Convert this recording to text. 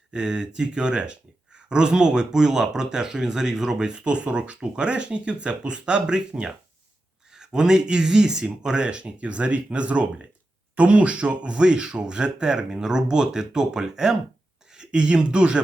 Тільки Орешник. Розмови Пуйла про те, що він за рік зробить 140 штук орешників, це пуста брехня. Вони і 8 орешників за рік не зроблять. Тому що вийшов вже термін роботи Тополь М, і їм дуже